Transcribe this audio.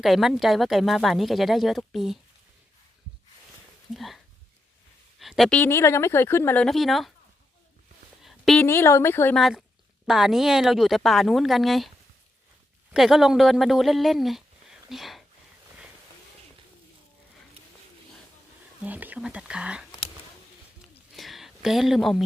ไก่มั่นใจว่าไก่มาป่านี้ไก่จะได้เยอะทุกปี แต่ปีนี้เรายังไม่เคยขึ้นมาเลยนะพี่เนาะ ปีนี้เราไม่เคยมา ป่านี้ไงเราอยู่แต่ป่านู้นกันไง ไก่ก็ลองเดินมาดูเล่นๆไง เนี่ยพี่ก็มาตัดขา ไก่ลืมเอา